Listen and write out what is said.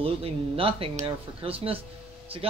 Absolutely nothing there for Christmas. So